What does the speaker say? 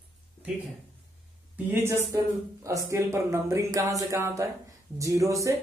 ठीक है। PH scale पर नंबरिंग कहां से कहां आता है? 0 से।